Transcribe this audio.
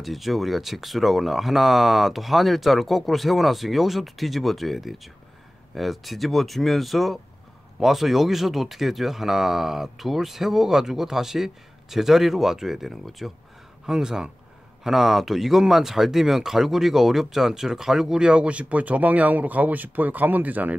우리가 직수라고는 하나 또 한일자를 거꾸로 세워놨으니까 여기서도 뒤집어줘야 되죠. 예, 뒤집어 주면서 와서 여기서도 어떻게 해줘요? 하나 둘 세워가지고 다시 제자리로 와줘야 되는 거죠. 항상 하나 둘 이것만 잘 되면 갈구리가 어렵지 않죠. 갈구리 하고 싶어요. 저 방향으로 가고 싶어요. 가면 되잖아요.